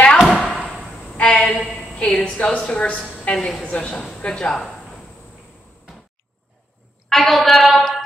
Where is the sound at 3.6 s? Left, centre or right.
Left.